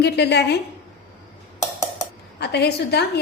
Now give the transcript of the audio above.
घेतलेले आहे. आता हे सुद्धा.